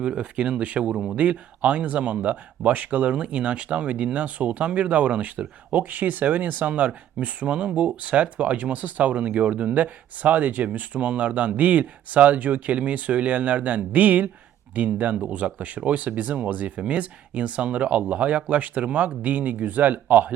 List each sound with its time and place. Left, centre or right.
0.0 s speech: right